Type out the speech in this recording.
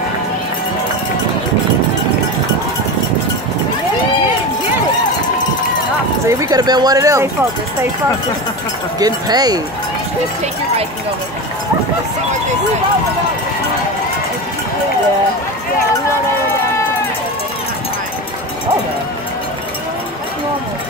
Get it, get it, get it. See, we could have been one of them. Stay focused, stay focused. Getting paid. Just take your bike and go with it. Let's see what they say. We rode the route this morning. Yeah. Yeah, we rode all the way down to Candy Circle. You're not crying. Oh, no. That's normal.